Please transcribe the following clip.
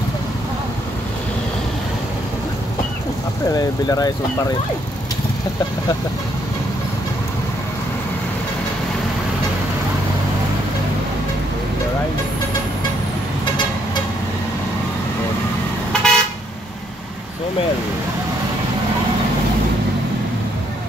Apa na yung Bilaray pare? Bilaray. Somel.